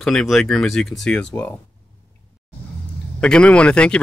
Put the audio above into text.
Plenty of legroom, as you can see as well. Again, we want to thank you.